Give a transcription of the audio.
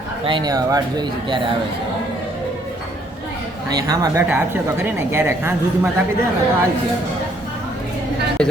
કાંઈ નહીં, હવે વાટ જોઈ છે ક્યારે આવે છે. અહીંયા હામાં બેઠા આપશે તો ખરી ને, ક્યારે ખાંડ સુધીમાં આપી દે ને તો હાલશે.